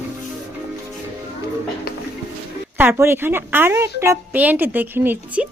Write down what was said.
তারপর এখানে আরও একটা প্যান্ট দেখে নিচ্ছি।